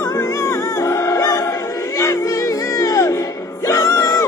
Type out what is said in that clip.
Yes, he is. So